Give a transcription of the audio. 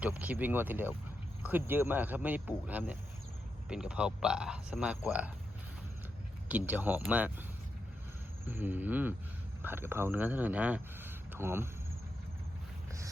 จบคลิปไว้งวดที่แล้ว ขึ้นเยอะมากครับ ไม่ได้ปลูกนะครับเนี่ย เป็นกะเพราป่าซะมากกว่า กลิ่นจะหอมมาก ผัดกะเพราเนื้อซะหน่อยนะ หอม